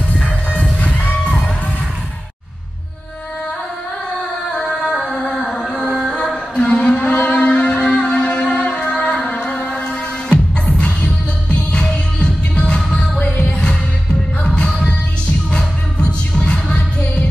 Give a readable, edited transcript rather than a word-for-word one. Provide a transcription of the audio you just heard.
I see you looking, yeah, you looking on my way. I'm gonna leash you up and put you into my cage.